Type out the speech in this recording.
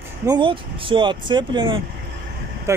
Ну вот, все отцеплено.